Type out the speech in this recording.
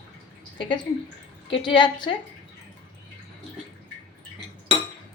দেখেছেন কেটে যাচ্ছে।